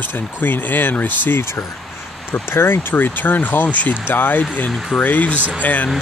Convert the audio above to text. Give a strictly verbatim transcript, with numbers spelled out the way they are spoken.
And Queen Anne received her. Preparing to return home, she died in Gravesend.